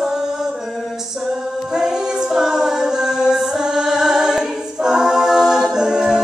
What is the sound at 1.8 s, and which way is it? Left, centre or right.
A capella, centre.